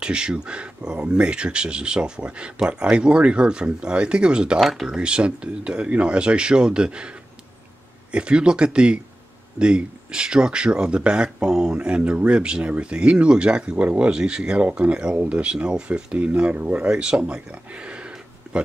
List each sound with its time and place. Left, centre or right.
0.0 s speech: centre
4.6 s speech: centre
4.8 s speech: centre
8.1 s speech: centre